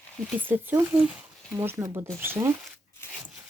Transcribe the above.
І після цього можна буде вже.